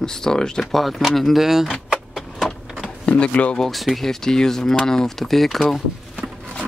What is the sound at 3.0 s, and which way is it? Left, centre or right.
Speech, centre.